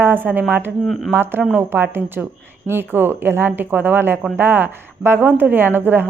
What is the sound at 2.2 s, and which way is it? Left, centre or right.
Speech, centre.